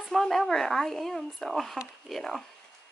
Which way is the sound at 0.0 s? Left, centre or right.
Centre.